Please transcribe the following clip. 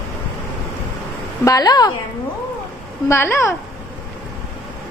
ভালো ভালো।